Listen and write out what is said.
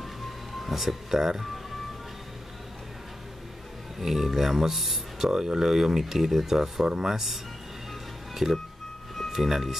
Aceptar. Y le damos todo, yo le doy omitir de todas formas. Aquí le finalizar.